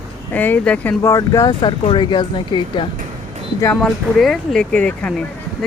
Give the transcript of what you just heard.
এই দেখেন বট গাছ আর কড়ই গাছ নাকি এইটা জামালপুরের লেকের এখানে।